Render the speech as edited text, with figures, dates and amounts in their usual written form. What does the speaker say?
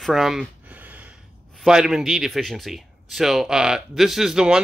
From vitamin D deficiency. So this is the one.